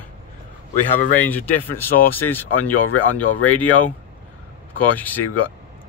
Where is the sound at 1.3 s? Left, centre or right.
Centre.